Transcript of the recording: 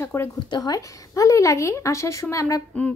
করে ঘুরতে হয়, ভালোই লাগে। আসার সময় আমরা